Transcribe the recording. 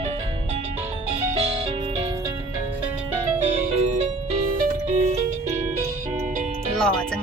หล่อจัง